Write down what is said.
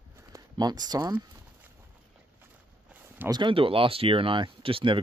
months' time. I was going to do it last year and I just never